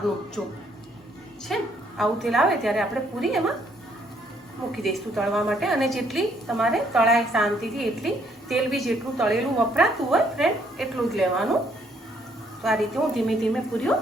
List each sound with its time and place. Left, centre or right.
0.4 s a woman's voice: centre
4.7 s a woman's voice: centre
12.6 s a woman's voice: centre